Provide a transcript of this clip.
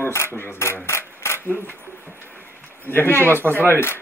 Тоже разговариваем. Я хочу вас поздравить.